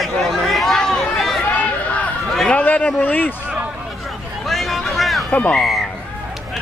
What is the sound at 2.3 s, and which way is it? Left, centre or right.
Speech, centre.